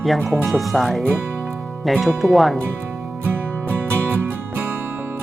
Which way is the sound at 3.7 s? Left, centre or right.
Right.